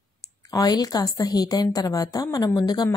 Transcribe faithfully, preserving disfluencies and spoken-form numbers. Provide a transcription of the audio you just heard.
oil కాస్త heat అయిన తర్వాత మనం ముందుగా